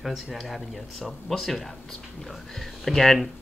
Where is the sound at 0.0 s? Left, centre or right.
Centre.